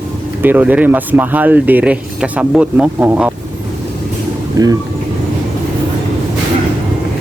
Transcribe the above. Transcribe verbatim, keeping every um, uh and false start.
Pero dire mas mahal dire, kasabot mo. Oh, oh. Mm.